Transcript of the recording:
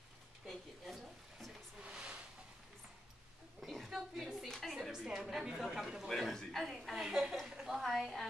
Thank you. Angela? You can feel free to sit or stand, whatever you feel comfortable with. Whatever's easier. Okay, well, hi.